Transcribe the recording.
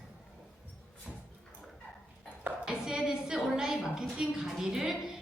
SNS 온라인 마케팅 강의를